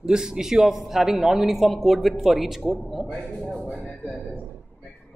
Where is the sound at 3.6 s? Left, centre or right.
Left.